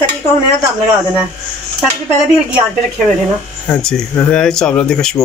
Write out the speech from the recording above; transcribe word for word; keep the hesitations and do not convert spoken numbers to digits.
को हमने ना दम लगा देना है। पहले पहले भी हल्की आंच पे रखे हुए थे ना। हाँ जी, वैसे चावलों की खुशबू।